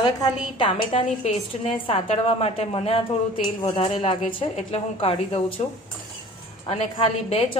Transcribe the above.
હવે ખાલી ટામેટાની પેસ્ટને સાતળવા માટે મને આ થોડું તેલ વધારે લાગે છે એટલે હું કાઢી દઉં છું અને ખાલી 2.